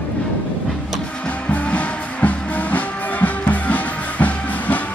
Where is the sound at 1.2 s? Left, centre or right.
Left.